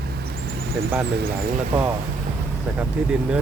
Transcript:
เป็นบ้านหนึ่งหลังแล้วก็ นะครับที่ดินเนื้อ